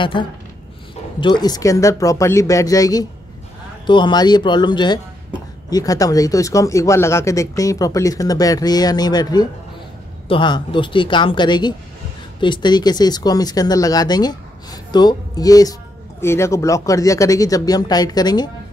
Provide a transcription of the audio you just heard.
था जो इसके अंदर प्रॉपरली बैठ जाएगी तो हमारी ये प्रॉब्लम जो है ये ख़त्म हो जाएगी। तो इसको हम एक बार लगा के देखते हैं प्रॉपरली इसके अंदर बैठ रही है या नहीं बैठ रही है। तो हाँ दोस्तों, ये काम करेगी। तो इस तरीके से इसको हम इसके अंदर लगा देंगे तो ये इस एरिया को ब्लॉक कर दिया करेगी जब भी हम टाइट करेंगे।